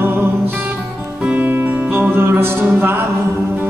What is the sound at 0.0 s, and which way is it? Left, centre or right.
Music, right.